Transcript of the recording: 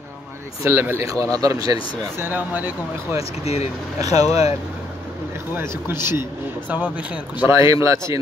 سلم على الاخوان، هضر مجال يسمع. السلام عليكم اخوات، كديرين اخوات الأخوات وكل شيء ça va بخير كل شيء. إبراهيم لاتين.